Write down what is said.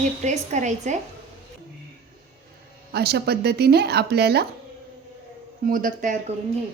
हे प्रेस करायचं आहे. अशा पद्धतीने आपल्याला मोदक तयार करून घ्यायचे.